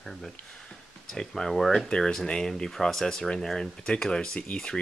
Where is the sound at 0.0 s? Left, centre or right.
Centre.